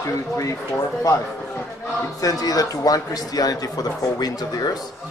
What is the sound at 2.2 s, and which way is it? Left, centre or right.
A man's voice, left.